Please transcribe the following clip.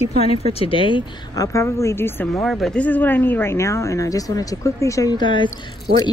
Couponing for today. I'll probably do some more, but this is what I need right now, and I just wanted to quickly show you guys what